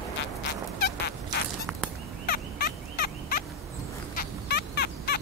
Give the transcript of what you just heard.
(no speech)